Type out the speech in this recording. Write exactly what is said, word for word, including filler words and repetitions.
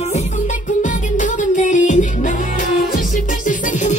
새콤달콤하게 녹아내린 맛. Juicy fresh.